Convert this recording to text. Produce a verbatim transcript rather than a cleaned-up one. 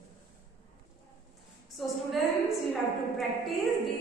So students, you have to practice.